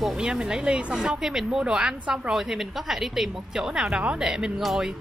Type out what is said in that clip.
Vụ nha, mình lấy ly xong. Sau khi mình mua đồ ăn xong rồi thì mình có thể đi tìm một chỗ nào đó để mình ngồi.